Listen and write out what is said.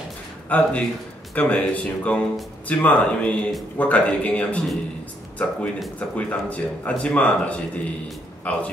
啊，你敢会想讲，这马因为我家己的经验是十几年、十几冬前，啊，这马若是伫欧洲。